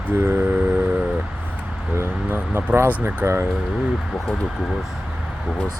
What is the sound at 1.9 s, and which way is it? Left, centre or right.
Speech, right.